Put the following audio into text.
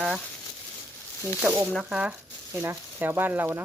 มีชะอมนะคะ นี่นะแถวบ้านเรานะ